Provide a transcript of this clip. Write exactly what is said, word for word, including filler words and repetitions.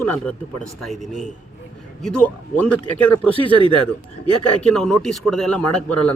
ನಾನು ರದ್ದುಪಡಿಸ್ತಾ ಇದ್ದೀನಿ. ಇದು ಒಂದು, ಯಾಕೆಂದರೆ ಪ್ರೊಸೀಜರ್ ಇದೆ ಅದು. ಏಕಾಏಕಿ ನಾವು ನೋಟಿಸ್ ಕೊಡದೆ ಎಲ್ಲ ಮಾಡೋಕ್ಕೆ ಬರಲ್ಲ.